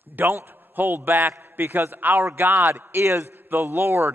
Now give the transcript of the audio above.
Don't hold back, because our God is the Lord.